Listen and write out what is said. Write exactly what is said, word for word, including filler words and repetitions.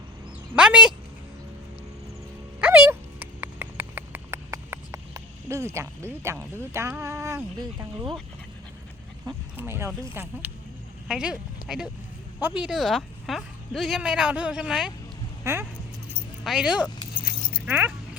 บาร์บี้ coming ดื้อจังดื้อจังดื้อจังดื้อจังลูก ฮะทำไมเราดื้อจังฮะ ใครดื้อใครดื้อบ๊อบบี้ดื้อเหรอฮะดื้อใช่ไหมเราดื้อใช่ไหม ฮะ ใครดื้อ ฮะ